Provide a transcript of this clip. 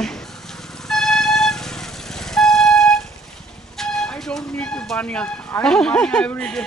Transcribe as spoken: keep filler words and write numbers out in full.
I don't need to banya. I have banya every day.